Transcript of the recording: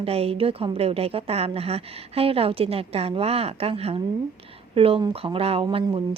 ใดด้วยความเร็วใดก็ตามนะคะ ให้เราจินตนาการว่ากังหัน ลมของเรามันหมุน